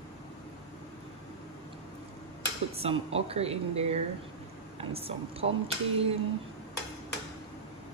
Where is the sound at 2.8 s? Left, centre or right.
Centre.